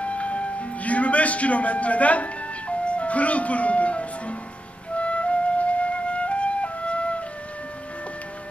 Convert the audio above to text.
25 kilometreden pırıl pırıldır Bostan.